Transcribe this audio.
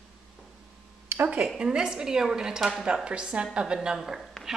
Okay, in this video we're going to talk about percent of a number.